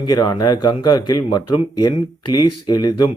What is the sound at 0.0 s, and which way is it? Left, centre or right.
Speech, centre.